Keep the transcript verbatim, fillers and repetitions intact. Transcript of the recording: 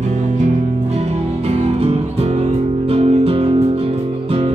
(no speech)